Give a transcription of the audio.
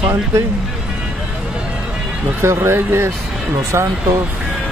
Los Tres Reyes, los Santos.